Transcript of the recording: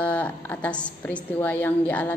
Atas peristiwa yang dialami.